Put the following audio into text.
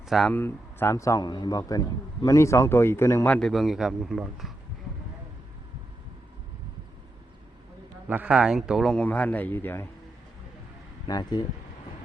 สามช่องบล็อกตัวนี้ มันมีสองตัว อีกตัวหนึ่งมันไปเบิ่งอยู่ครับ บล็อก ราคายังตกลงกันบ่ทันได้อยู่เดี๋ยวนี้ น่าสิ